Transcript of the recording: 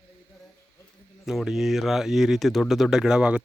ನೋಡಿ, ಈ ರೀತಿ ದೊಡ್ಡ ದೊಡ್ಡ ಗಿಡವಾಗುತ್ತೆ.